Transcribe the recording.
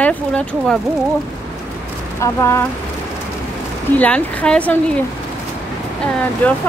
Oder Tohuwabohu, aber die Landkreise und die Dörfer.